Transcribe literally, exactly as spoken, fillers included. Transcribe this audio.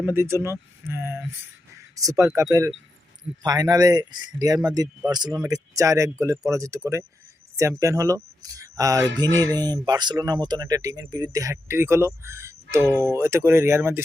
মাদ্রিদের জন্য সুপার কাপের ফাইনালে রিয়াল মাদ্রিদ বার্সেলোনাকে চার এক গোলে পরাজিত করে চ্যাম্পিয়ন হলো। আর ভিনির বার্সেলোনার মতন একটা টিমের বিরুদ্ধে হ্যাটট্রিক হলো। তো এতে করে রিয়াল মাদ্রিদ।